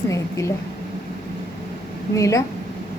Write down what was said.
नाही तिला. नीला.